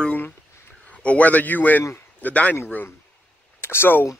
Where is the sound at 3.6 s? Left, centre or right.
Left.